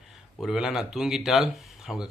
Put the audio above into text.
ஒருவேளை நான் தூங்கிட்டால் அவங்க.